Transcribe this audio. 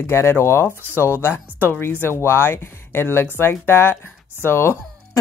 Get it off. So that's the reason why it looks like that. So.